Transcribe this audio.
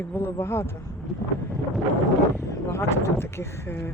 Було багато. Багато тут таких.